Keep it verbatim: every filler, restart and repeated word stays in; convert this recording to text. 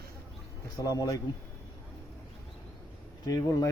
আসসালামু আলাইকুম। Triple nine.